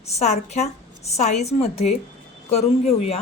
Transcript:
सारख्या साईजमध्ये करून घेऊया.